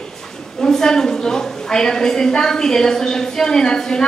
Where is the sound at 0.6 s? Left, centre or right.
Centre.